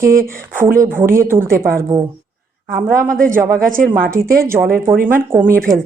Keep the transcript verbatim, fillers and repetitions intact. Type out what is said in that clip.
ফুলে ভরিয়ে তুলতে পারবো। আমরা আমাদের জবা গাছের মাটিতে জলের পরিমাণ কমিয়ে ফেলতে।